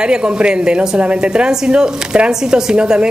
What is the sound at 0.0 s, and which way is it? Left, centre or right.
A woman's voice, centre.